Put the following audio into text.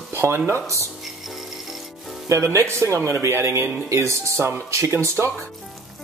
Pine nuts. Now the next thing I'm going to be adding in is some chicken stock.